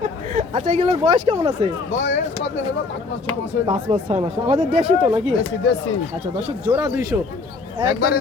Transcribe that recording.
আচ্ছা, এগুলোর বয়স কেমন আছে? বয়স কত হলো? 5 মাস 6 মাস হলো। 5 মাস 6 মাস। আমাদের দেশি তো নাকি? দেশি দেশি। আচ্ছা দর্শক, জোড়া 200। একবারে।